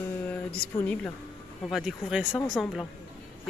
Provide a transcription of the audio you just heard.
Disponibles. On va découvrir ça ensemble.